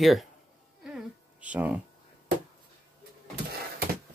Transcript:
Here. So.